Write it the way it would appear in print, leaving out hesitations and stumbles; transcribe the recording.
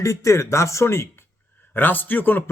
পাণ্ডিত্যের দার্শনিক, রাষ্ট্রীয় কোনো।